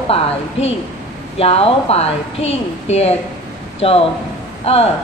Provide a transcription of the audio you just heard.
摆平，摇摆平点，走，二。